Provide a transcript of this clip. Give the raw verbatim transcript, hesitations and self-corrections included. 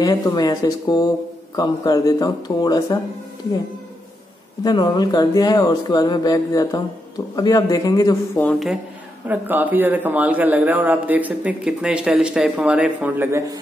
है तो मैं यहाँ से इसको कम कर देता हूँ थोड़ा सा, ठीक है, इतना नॉर्मल कर दिया है। और उसके बाद मैं बैक जाता हूँ तो अभी आप देखेंगे जो फॉन्ट है और काफी ज्यादा कमाल का लग रहा है। और आप देख सकते हैं कितना स्टाइलिश टाइप हमारा ये फॉन्ट लग रहा है।